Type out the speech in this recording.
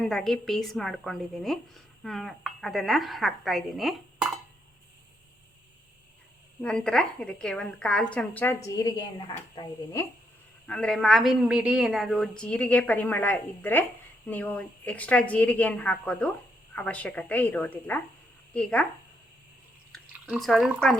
ಸಣ್ಣದಾಗಿ ಪೀಸ್ ಮಾಡ್ಕೊಂಡಿದ್ದೀನಿ, ಅದನ್ನು ಹಾಕ್ತಾಯಿದ್ದೀನಿ. ನಂತರ ಇದಕ್ಕೆ ಒಂದು ಕಾಲು ಚಮಚ ಜೀರಿಗೆಯನ್ನು ಹಾಕ್ತಾಯಿದ್ದೀನಿ. ಅಂದರೆ ಮಾವಿನ ಬಿಡಿ ಏನಾದರೂ ಜೀರಿಗೆ ಪರಿಮಳ ಇದ್ದರೆ ನೀವು ಎಕ್ಸ್ಟ್ರಾ ಜೀರಿಗೆಯನ್ನು ಹಾಕೋದು ಅವಶ್ಯಕತೆ ಇರೋದಿಲ್ಲ. ಈಗ ಒಂದು ಸ್ವಲ್ಪ.